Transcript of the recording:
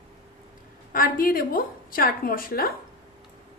আর দিয়ে দেব চাট মশলা।